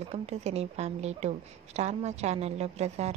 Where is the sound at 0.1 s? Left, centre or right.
Right.